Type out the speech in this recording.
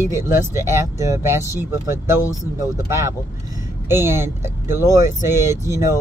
David lusted after Bathsheba, for those who know the Bible. And the Lord said,